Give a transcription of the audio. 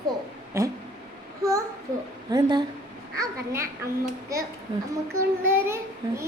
ഏ? അതെന്താ? ആ പറഞ്ഞ അമ്മക്കുള്ളൊരു.